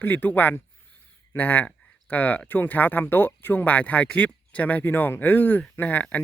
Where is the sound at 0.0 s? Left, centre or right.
Left.